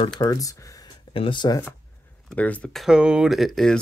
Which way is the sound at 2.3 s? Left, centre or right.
Left.